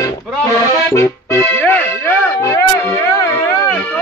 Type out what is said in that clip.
Bravo! Je.